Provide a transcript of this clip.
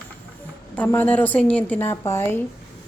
Tama na raw sa inyo yung tinapay.